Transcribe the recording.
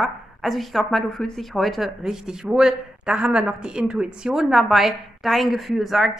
Also ich glaube mal, du fühlst dich heute richtig wohl. Da haben wir noch die Intuition dabei. Dein Gefühl sagt